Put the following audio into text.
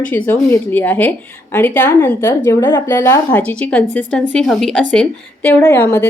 शिजवून घेतली आहे आणि त्यानंतर जेवढं आपल्याला भाजीची कन्सिस्टन्सी हवी असेल तेवढं यामध्ये.